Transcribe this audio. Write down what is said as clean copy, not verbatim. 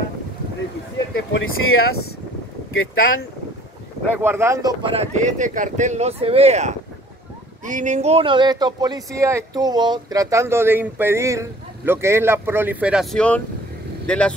37 policías que están resguardando para que este cartel no se vea. Y ninguno de estos policías estuvo tratando de impedir lo que es la proliferación de la